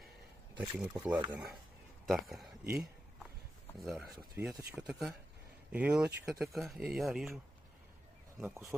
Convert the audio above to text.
Так і ми покладемо. Так, і зараз от веточка така, гілочка така, і я ріжу на кусочки.